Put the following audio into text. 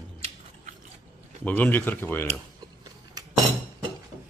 먹음직스럽게 보이네요.